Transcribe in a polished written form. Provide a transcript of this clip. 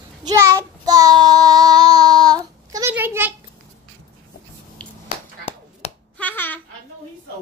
Draco. Come here, Drake, Drake. Ha ha. I know he's so.